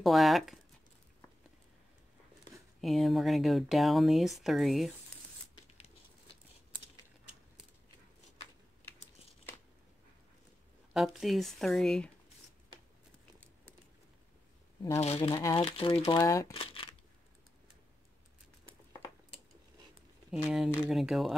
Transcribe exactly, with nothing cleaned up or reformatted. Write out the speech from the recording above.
Black, and we're gonna go down these three, up these three. Now we're gonna add three black, and you're gonna go